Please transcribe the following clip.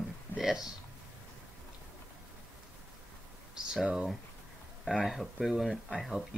This. So I hope you